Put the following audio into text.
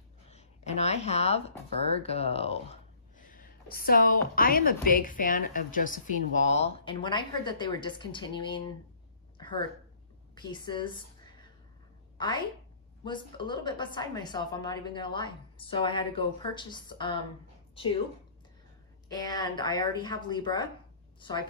And I have Virgo. So I am a big fan of Josephine Wall. And when I heard that they were discontinuing her pieces, I was a little bit beside myself. I'm not even gonna lie. So I had to go purchase two, and I already have Libra. So I